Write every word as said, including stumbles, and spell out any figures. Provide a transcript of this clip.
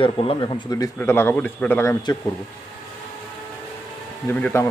করলাম। এখন শুধু ডিসপ্লেটা লাগাবো, ডিসপ্লেটা লাগাই আমি চেক করবো যে মিটারটা আমার।